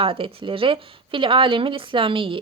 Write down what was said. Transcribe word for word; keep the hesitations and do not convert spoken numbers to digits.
Adetleri fil alemil İslami.